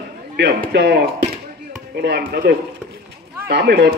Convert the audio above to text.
Điểm cho Công đoàn Giáo dục 8-11.